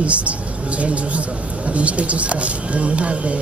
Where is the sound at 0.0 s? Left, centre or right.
Right.